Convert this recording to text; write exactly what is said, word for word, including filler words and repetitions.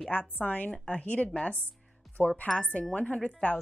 At sign a heated mess for passing one hundred thousand.